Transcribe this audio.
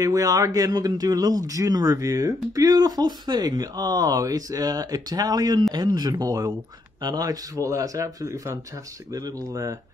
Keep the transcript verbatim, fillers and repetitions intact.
Here we are again, we're going to do a little gin review. Beautiful thing. Oh, it's uh, Italian engine oil. And I just thought that's absolutely fantastic. The little uh,